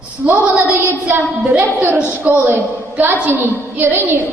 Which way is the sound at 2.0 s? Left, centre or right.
Right.